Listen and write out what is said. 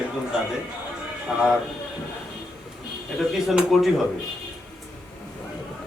একদম কাঁধে। আর এটা পিছনে কোটি হবে।